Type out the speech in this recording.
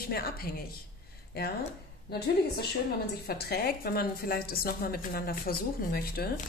Mehr abhängig. Ja? Natürlich ist es schön, wenn man sich verträgt, wenn man vielleicht es nochmal miteinander versuchen möchte.